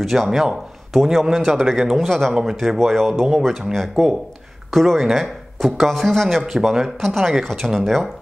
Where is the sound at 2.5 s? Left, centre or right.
Centre.